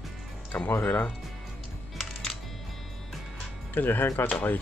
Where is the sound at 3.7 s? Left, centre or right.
Left.